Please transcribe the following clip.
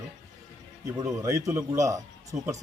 ఇప్పుడు రైతులకు కూడా సూపర్.